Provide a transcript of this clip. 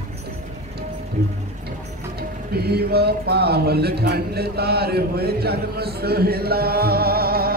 پیو پاہل کھنڈ تار ہوئے جنم سہیلا۔